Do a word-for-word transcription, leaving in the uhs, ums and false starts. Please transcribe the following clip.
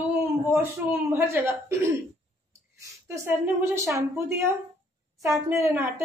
Room, washroom, हर जगह। तो sir ने मुझे शैम्पू दिया, साथ में रेनाटा।